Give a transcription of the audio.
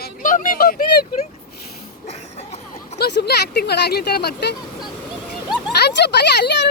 Mummy mummy ಕೊಡು. ಸುಮ್ಮನೆ acting ಮಾಡಾಗ್ಲಿ ತರ ಮತ್ತೆ. ಅಂಚು ಬರೀ ಅಲ್ಲಿ.